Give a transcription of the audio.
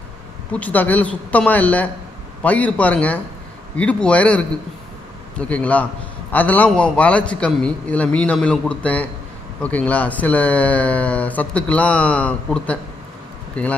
பூச்சி தாக்குதல் சுத்தமாக இல்லை. பயிர் பாருங்கள், இடுப்பு உயரம் இருக்குது. ஓகேங்களா? அதெல்லாம் வளர்ச்சி கம்மி. இதில் மீன் அமிலம் கொடுத்தேன். ஓகேங்களா? சில சத்துக்கெல்லாம் கொடுத்தேன். ஓகேங்களா?